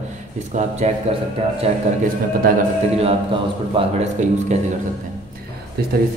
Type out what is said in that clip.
इसको आप चेक कर सकते हैं और चेक करके इसमें पता कर सकते हैं कि जो आपका हॉटस्पॉट पासवर्ड है इसका यूज़ कैसे कर सकते हैं। तो इस तरीके से।